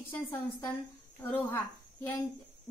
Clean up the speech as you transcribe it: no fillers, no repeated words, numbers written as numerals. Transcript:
शिक्षण संस्थान रोहा.